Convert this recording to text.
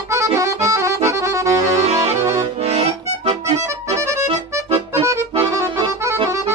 (no speech)